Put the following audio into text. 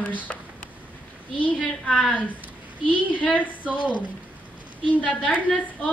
In her eyes, in her soul, in the darkness.